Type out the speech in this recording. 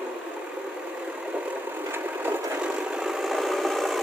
(no speech)